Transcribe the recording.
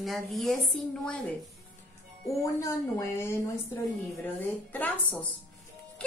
19, 1, 9 de nuestro libro de trazos.